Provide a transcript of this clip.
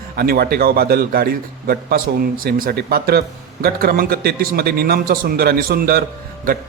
आणि वाटेगाव बादल गाडी गटपास होऊन सेमीसाठी पात्र. गट क्रमांक 33मध्ये निनामचा सुंदर आणि सुंदर गट.